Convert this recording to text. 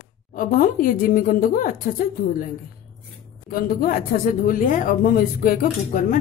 अब हम ये जिमीकंद को अच्छा से धो लेंगे। कंद को अच्छा से धो लिया है। अब हम इसको एक कुकर में।